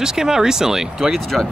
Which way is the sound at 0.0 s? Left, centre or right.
Centre.